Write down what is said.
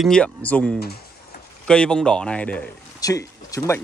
Kinh nghiệm dùng cây vông đỏ này để trị chứng bệnh.